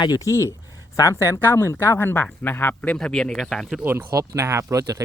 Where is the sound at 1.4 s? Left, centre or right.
Left.